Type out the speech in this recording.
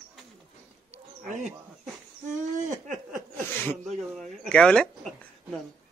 क्या बोले? ना।